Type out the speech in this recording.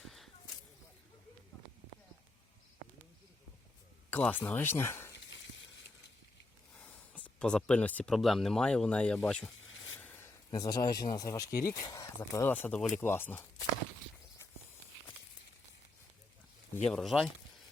Класна вишня. По запильності проблем немає у неї, я бачу. Незважаючи на цей важкий рік, запилилася доволі класно. Є врожай.